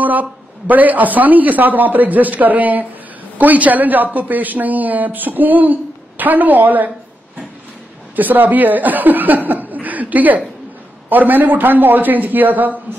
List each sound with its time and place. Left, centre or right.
0.0 s a woman's voice: right
8.2 s a woman's voice: right